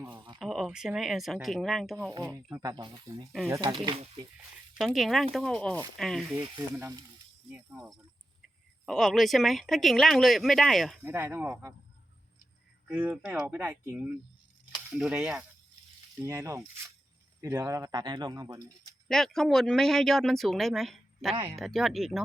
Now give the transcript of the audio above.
ออกครับ เอาออกใช่ไหมเออสองกิ่งล่างต้องเอาออก นี่ต้องตัดออกครับตรงนี้ อืม เดี๋ยวตัด สองกิ่ง ที่ดู สองกิ่งล่างต้องเอาออก เมื่อกี้คือมันทำเนี่ยต้องออกก่อน เอาออกเลยใช่ไหมถ้ากิ่งล่างเลยไม่ได้เหรอ ไม่ได้ต้องออกครับ คือไม่ออกไม่ได้กิ่งมันดูแลยากมีให้โล่งที่เหลือเราก็ตัดให้โล่งข้างบนเนี่ย แล้วข้างบนไม่ให้ยอดมันสูงได้ไหมตัด ได้ครับ ตัดยอดอีกเนาะ